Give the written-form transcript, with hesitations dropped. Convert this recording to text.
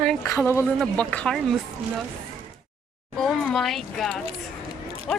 Kalabalığına bakar mısınız? Oh my God.